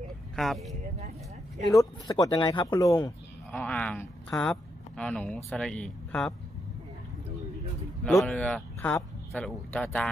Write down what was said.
ครับ นิรุตสะกดยังไงครับคุณลุง ออ่าง ครับ นอหนูสระอี ครับ รอเรือ ครับ สระอุจอจาน